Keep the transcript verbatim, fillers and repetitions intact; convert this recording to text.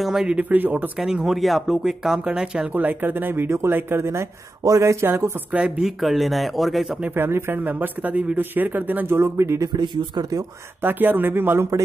हमारी D D free auto scanning हो रही है। आप लोगों को एक काम करना है, चैनल को लाइक कर देना है, वीडियो को लाइक कर देना है और गाइस चैनल को सब्सक्राइब भी कर लेना है। और गाइस अपने family friend members के साथ ये वीडियो शेयर कर देना जो लोग भी D D free use करते हो, ताकि यार उन्हें भी मालूम पड़े।